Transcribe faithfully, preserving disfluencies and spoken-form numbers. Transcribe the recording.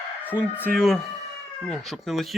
Функцію, ну, щоб не летіло.